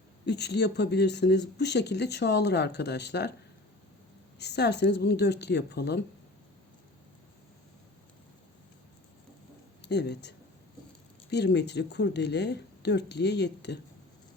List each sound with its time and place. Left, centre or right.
0.3 s speech: left
4.4 s speech: left
9.9 s speech: left